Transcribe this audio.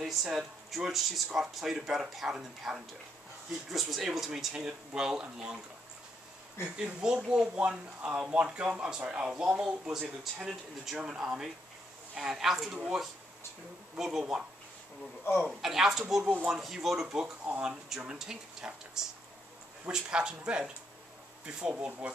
They said George C. Scott played a better Patton than Patton did. He just was able to maintain it well and longer. In World War I, Rommel was a lieutenant in the German army, and after the war, World War I. Oh. And after World War I, he wrote a book on German tank tactics, which Patton read before World War